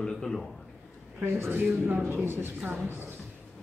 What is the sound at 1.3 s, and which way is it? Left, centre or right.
Speech, right.